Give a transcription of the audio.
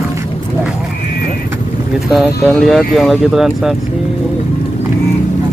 Kita akan lihat yang lagi transaksi.